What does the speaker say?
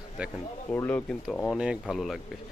দেখেন পরলেও কিন্তু অনেক ভালো লাগবে।